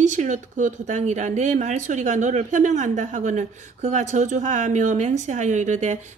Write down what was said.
진실로 그 도당이라. 내 말소리가 너를 표명한다 하거늘 그가 저주하며 맹세하여 이르되.